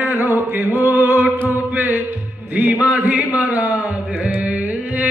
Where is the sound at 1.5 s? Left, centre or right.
Right.